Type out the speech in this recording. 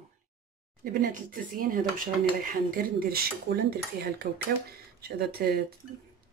البنات للتزيين هذا واش راني رايحة ندير الشيكولا، ندير فيها الكاوكاو هذا.